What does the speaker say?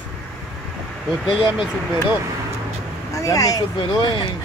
Usted ya me superó. No ya me superó en